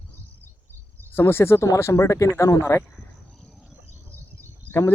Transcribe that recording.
समस्येचं तुम्हाला 100% निदान होणार आहे. त्यामध्ये.